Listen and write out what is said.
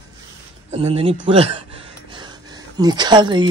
नंदिनी पूरा निकाल रही।